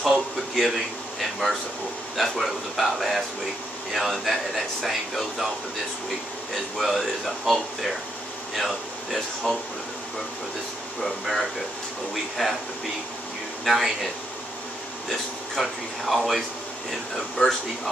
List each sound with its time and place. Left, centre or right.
0.0 s speech: centre
6.5 s speech: centre
11.0 s speech: centre
13.7 s speech: centre
15.0 s speech: centre
17.4 s speech: centre